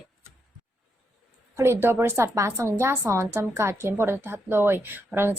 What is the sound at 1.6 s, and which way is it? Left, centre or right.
A woman's voice, right.